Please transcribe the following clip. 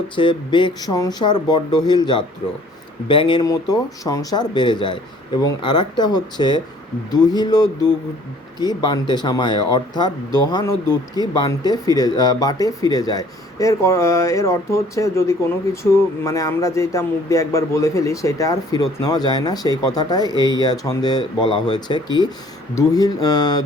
হচ্ছে বেগ সংসার বড্ডহিল যাত্র, ব্যাঙের মতো সংসার বেড়ে যায়। এবং আরেকটা হচ্ছে দুহিল দুধ কি বান্টে সামায়, অর্থাৎ দোহানো দুধ কি বাটে ফিরে যায়। এর অর্থ হচ্ছে যদি কোনো কিছু মানে আমরা যেটা মুখ দিয়ে একবার বলে ফেলি সেটা আর ফেরত নেওয়া যায় না, সেই কথাটাই এই ছন্দে বলা হয়েছে কি দুহিল।